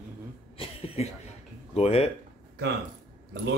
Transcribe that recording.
Go ahead. Come. The Lord.